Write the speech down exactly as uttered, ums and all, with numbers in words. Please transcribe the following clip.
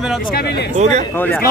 इसका भी ले। हो गया। हो गया।